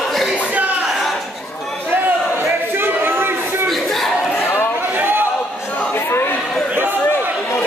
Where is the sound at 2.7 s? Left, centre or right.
Right.